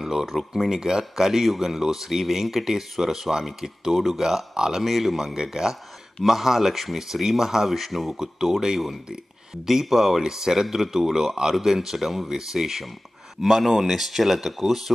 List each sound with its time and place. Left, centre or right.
0.0 s speech: centre
4.8 s speech: centre
5.2 s speech: centre